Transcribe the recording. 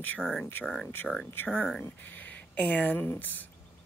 Churn, churn, churn, churn. And